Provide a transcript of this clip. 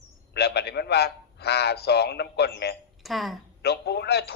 แล้วบัดนี้มันว่า52น้ำก้นแหม่ ค่ะ หลวงปู่เลย